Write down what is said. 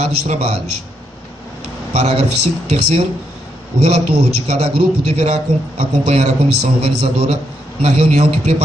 Dos trabalhos. Parágrafo 3º. O relator de cada grupo deverá acompanhar a comissão organizadora na reunião que prepara.